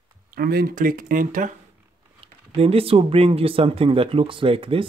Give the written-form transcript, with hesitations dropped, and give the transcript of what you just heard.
And then click enter. Then this will bring you something that looks like this.